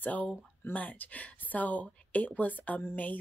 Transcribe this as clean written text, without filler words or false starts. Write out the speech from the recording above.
So much. So it was amazing.